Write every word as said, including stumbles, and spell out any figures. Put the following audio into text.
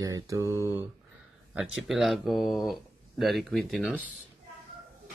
Yaitu Archipelago dari Quintinos.